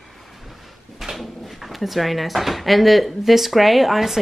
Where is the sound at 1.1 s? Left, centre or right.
Centre.